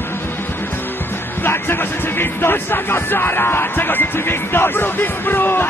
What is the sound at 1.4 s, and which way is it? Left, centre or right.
Speech, left.